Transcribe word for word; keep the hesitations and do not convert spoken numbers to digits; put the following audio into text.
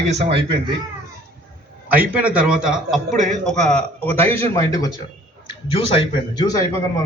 తాగేసాం, అయిపోయింది. అయిపోయిన తర్వాత అప్పుడే ఒక ఒక దైవజనుడు మా ఇంటికి వచ్చారు. జ్యూస్ అయిపోయింది. జ్యూస్ అయిపోగానే.